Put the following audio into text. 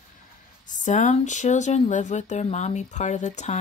Some children live with their mommy part of the time.